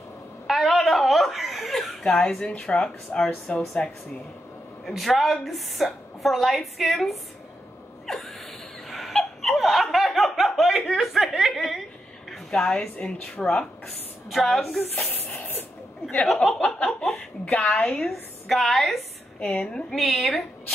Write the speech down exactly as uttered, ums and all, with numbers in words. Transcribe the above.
I don't know. Guys in trucks are so sexy. Drugs for light skins? I don't know what you're saying. Guys in trucks. Drugs. No. Guys. Guys. In. Need.